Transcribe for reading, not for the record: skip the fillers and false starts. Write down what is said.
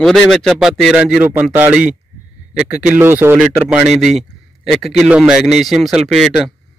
اوہدے وچ آپاں 13045 1 kilo 100 litre پانی دی، 1 kilo magnesium sulphate.